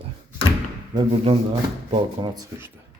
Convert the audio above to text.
Və buradan da balkona çıxışdır.